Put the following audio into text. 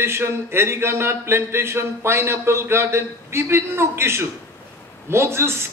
Areca nut plantation, pineapple garden, বিভিন্ন কিছু। Moses.